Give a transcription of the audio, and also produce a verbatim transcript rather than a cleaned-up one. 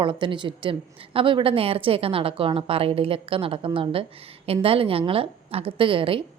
കുളത്തിന് ചുറ്റും. അപ്പോൾ ഇവിടെ നേർച്ചയൊക്കെ നടക്കുവാണ്, പറയിടലൊക്കെ നടക്കുന്നുണ്ട്. എന്തായാലും ഞങ്ങൾ അകത്ത് കയറി.